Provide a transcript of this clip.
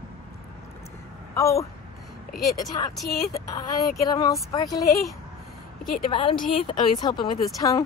Oh, get the top teeth. Get them all sparkly. Get the bottom teeth. Oh, he's helping with his tongue.